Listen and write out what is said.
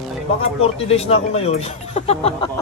Baka 40 days na ako ngayon.